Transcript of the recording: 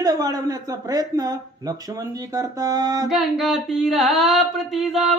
वाढवण्याचा प्रयत्न लक्ष्मणजी करतात. गंगा तीरा प्रती.